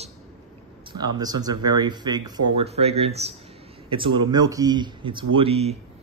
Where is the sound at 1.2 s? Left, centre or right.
Centre.